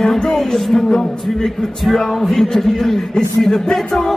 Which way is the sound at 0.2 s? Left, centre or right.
Centre.